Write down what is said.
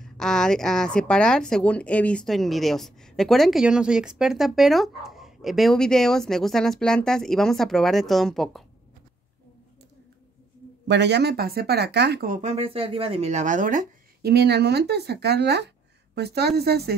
a separar según he visto en videos. Recuerden que yo no soy experta, pero veo videos, me gustan las plantas y vamos a probar de todo un poco. Bueno, ya me pasé para acá. Como pueden ver, estoy arriba de mi lavadora. Y miren, al momento de sacarla, pues todas esas